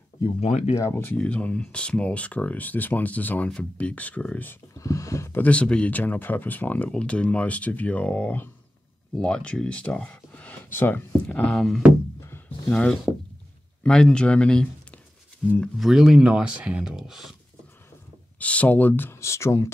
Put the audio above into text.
You won't be able to use on small screws. This one's designed for big screws. But this will be your general purpose one that will do most of your light duty stuff. So, you know, made in Germany, really nice handles, solid, strong.